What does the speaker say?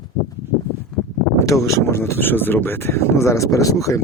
Того, що можна тут щось зробити. Ну, зараз переслухаємо.